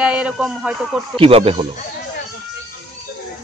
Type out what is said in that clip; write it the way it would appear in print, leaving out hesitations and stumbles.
এরকম হয়তো করতো। কিভাবে হলো?